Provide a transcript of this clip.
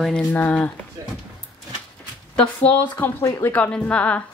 Going in there. The floor's completely gone in there.